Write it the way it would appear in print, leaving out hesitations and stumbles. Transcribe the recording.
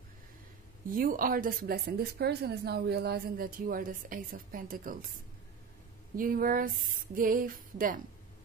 You are this blessing. This person is now realizing that you are this Ace of Pentacles. Universe gave them.